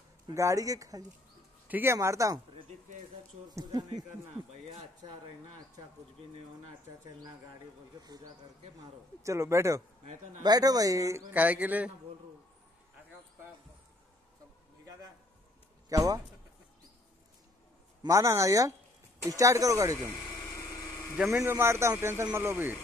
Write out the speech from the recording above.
गाड़ी के खाली। ठीक है, मारता हूँ। प्रदीप के ऐसा चोर पूजा नहीं करना भैया, अच्छा रहना, अच्छा कुछ भी नहीं होना, अच्छा चलना गाड़ी बोल के पूजा करके मारो। चलो बैठो। नहीं तो ना बैठो भाई, काय के लिए? बोल रहा हूँ। क्या हुआ? मारना ना यार, स्टार्ट करो गाड़ी तुम। जमीन पे मारता हूँ, टेंशन मत लो अभी।